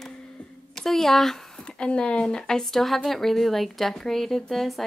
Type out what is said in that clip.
So yeah, and then I still haven't really like decorated this.